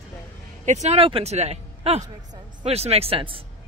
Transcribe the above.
It's not open today. Oh, which makes sense. Which makes sense.